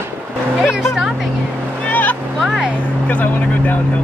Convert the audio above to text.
Yeah, you're stopping it. Yeah. Why? Because I want to go downhill.